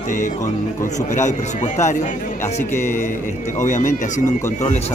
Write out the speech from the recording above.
Con superávit presupuestario, así que obviamente haciendo un control.